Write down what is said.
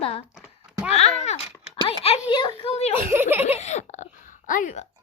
Da. Aa, ay ev yıkılıyor. Ay.